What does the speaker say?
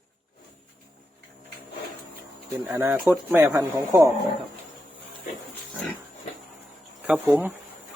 เป็นอนาคตแม่พันธุ์ของคอกนะครับ ครับผม